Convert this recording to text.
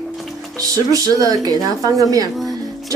时不时的给它翻个面，这